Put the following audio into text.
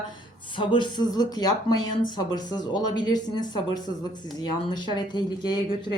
Sabırsızlık yapmayın. Sabırsız olabilirsiniz. Sabırsızlık sizi yanlışa ve tehlikeye götürebilir.